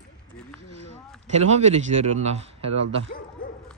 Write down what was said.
Telefon vericileri onlar herhalde.